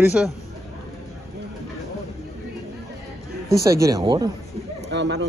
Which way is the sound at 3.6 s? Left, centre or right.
Centre.